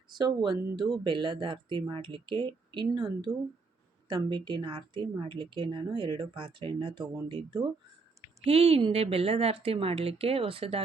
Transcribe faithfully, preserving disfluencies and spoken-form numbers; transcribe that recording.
So ಒಂದು ಬೆಲ್ಲದ ಆರತಿ ಮಾಡಲಿಕ್ಕೆ, ಇನ್ನೊಂದು ತಂಬಿಟ್ಟಿನ ಆರತಿ ಮಾಡಲಿಕ್ಕೆ ನಾನು ಎರಡು ಪಾತ್ರೆಯನ್ನು ತೊಗೊಂಡಿದ್ದು. ಈ ಹಿಂದೆ ಬೆಲ್ಲದ ಆರತಿ ಮಾಡಲಿಕ್ಕೆ ಹೊಸದಾಗಿ.